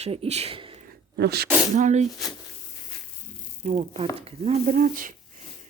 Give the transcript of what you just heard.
Muszę iść troszkę dalej. Łopatkę nabrać.